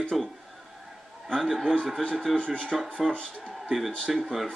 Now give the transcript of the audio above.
And it was the visitors who struck first. David Sinclair.